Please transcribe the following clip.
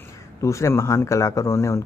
दूसरे महान कलाकारों ने।